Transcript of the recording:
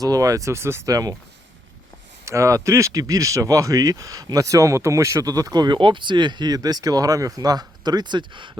Заливається в систему. Трішки більше ваги на цьому, тому що додаткові опції і десь кілограмів на 30.